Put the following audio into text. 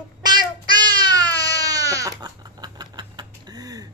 Pangkat.